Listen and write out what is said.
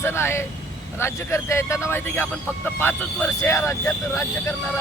आहे, राज्यकर्ते आहेत, त्यांना माहिती आहे की आपण फक्त 5च वर्ष या राज्यात राज्य करणार.